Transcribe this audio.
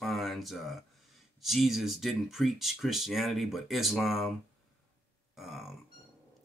Finds Jesus didn't preach Christianity, but Islam.